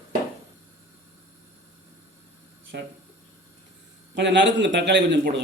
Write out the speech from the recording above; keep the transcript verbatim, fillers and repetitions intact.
கொஞ்சம் நறுக்குங்க, தக்காளி கொஞ்சம் போடுங்க.